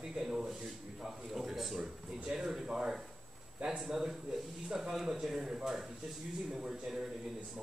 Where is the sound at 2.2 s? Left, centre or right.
Centre.